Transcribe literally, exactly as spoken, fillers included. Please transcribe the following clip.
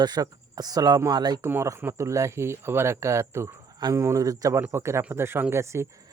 দর্শক, আসসালামু আলাইকুম রহমতুল্লাহি ওবারাকাতু। আমি মনিরুজ্জামান ফকির আপনাদের সঙ্গে আছি।